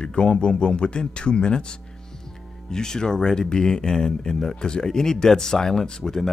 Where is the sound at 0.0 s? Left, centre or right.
Left.